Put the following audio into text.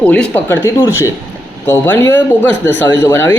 Police પકડથી દૂર છે. કૌભાંડીઓએ bogus દસ્તાવેજો બનાવી.